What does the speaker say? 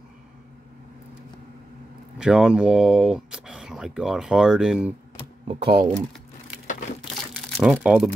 John Wall. Oh my God, Harden, McCollum. Oh, all the